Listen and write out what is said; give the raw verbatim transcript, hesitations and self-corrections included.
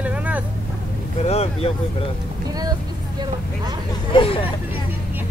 Perdón, yo fui, perdón. Tiene dos pies izquierdos.